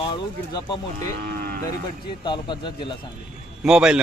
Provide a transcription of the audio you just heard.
बाळू गिरजाप्पा मोठे, दरीबडची, तालुका जत, जिल्हा सांगली. मोबाईल.